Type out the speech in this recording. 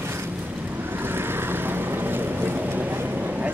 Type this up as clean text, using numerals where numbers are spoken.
(no speech)